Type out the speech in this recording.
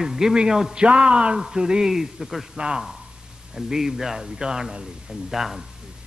Is giving you a chance to reach to Krishna and live there eternally and dance.